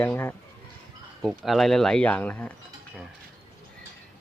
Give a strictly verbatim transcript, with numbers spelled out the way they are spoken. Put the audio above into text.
ยงนะฮะ ปลูกอะไรหลาย ๆ อย่างนะฮะ